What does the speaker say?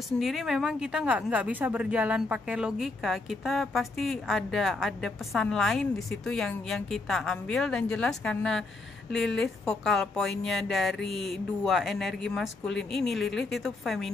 Sendiri memang kita nggak bisa berjalan pakai logika, kita pasti ada pesan lain di situ yang kita ambil. Dan jelas karena Lilith focal pointnya dari dua energi maskulin ini, Lilith itu.